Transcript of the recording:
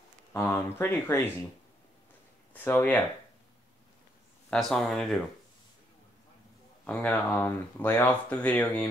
Pretty crazy. So yeah, that's what I'm gonna do. I'm gonna lay off the video game.